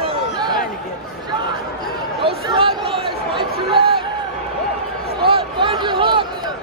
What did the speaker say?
Trying to get. Go squat, guys. Right to left. Squat, find your hook.